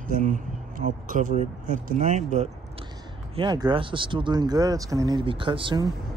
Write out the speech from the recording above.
Then I'll cover it at the night. But yeah, grass is still doing good. It's gonna need to be cut soon.